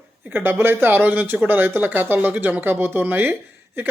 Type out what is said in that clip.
ఇక డబ్బులు అయితే ఆ రోజు నుంచి కూడా రైతుల ఖాతాల్లోకి జమ కాబోతున్నాయి. ఇక.